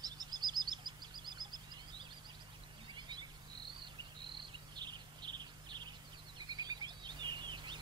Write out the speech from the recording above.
(no speech)